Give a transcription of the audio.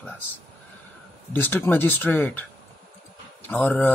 Class. District magistrate और